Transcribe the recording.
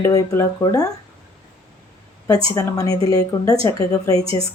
వైపులా కూడా పచ్చిదనం అనేది లేకుండా చక్కగా ఫ్రై చేసుకో.